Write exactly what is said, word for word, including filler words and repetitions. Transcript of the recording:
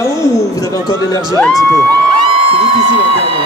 Ou vous avez encore de l'énergie un petit peu? C'est difficile en dernier.